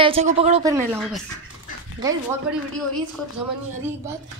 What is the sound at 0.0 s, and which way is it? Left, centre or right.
Speech, centre.